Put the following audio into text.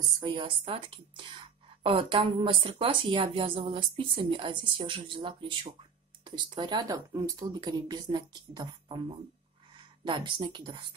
Свои остатки. Там в мастер-классе я обвязывала спицами, а здесь я уже взяла крючок. То есть два ряда столбиками без накидов, по-моему. Да, без накидов.